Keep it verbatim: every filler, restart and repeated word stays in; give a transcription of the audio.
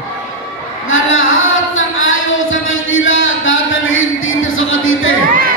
Na lahat ng ayaw sa Maynila dadalhin dito sa Cavite.